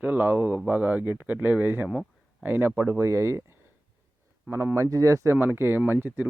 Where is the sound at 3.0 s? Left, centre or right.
Right.